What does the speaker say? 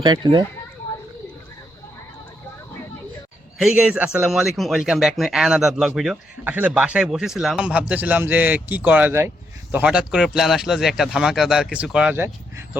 দে। Hey guys, আসসালামু আলাইকুম, welcome back to another blog video. আসলে বাসায় বসেছিলাম, ভাবতেছিলাম যে কি করা যায়, তো হঠাৎ করে প্ল্যান আসলো যে একটা ধামাকাদার কিছু করা যায়। তো।